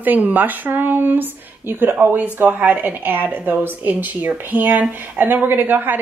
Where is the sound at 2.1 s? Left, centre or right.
Right.